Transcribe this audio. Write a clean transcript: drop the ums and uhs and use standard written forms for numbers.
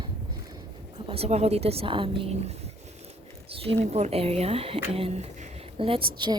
Papasok ako dito sa aming swimming pool area and let's check.